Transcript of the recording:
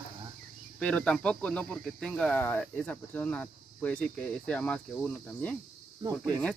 Pero tampoco no porque tenga esa persona puede decir que sea más que uno también. porque No, pues. En